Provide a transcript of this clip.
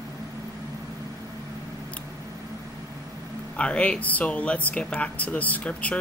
All right, so let's get back to the scripture.